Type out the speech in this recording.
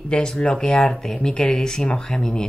Desbloquearte, mi queridísimo Géminis.